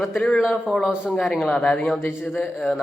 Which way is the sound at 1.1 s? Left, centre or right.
Centre.